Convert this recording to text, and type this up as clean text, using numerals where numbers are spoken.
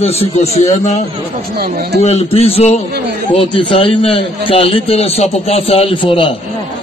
2021, που ελπίζω ότι θα είναι καλύτερες από κάθε άλλη φορά.